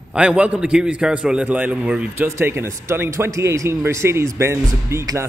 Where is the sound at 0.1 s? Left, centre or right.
Centre.